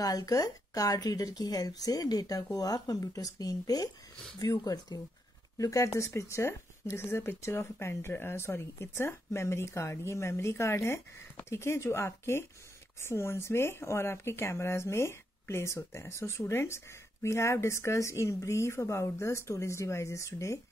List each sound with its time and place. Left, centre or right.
0.0 s a woman's voice: left